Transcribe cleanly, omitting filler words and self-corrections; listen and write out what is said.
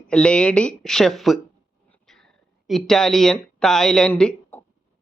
Lady chef, Italian, Thailand.